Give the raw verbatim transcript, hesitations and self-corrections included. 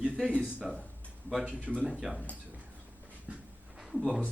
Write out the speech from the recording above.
Дітей із стада, бачачи мене, тягнуться. Ну,